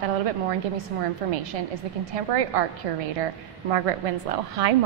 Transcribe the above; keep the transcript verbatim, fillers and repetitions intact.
That a little bit more and give me some more information is the contemporary art curator, Margaret Winslow. Hi,